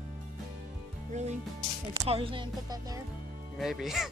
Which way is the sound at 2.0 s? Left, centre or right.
Right.